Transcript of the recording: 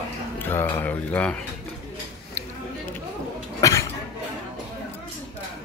자, 여기가.